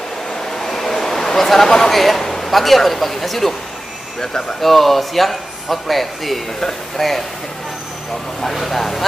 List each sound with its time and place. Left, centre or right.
0.3 s vehicle: centre
0.7 s a sound: centre
1.9 s speech: centre
4.6 s speech: centre
8.5 s speech: centre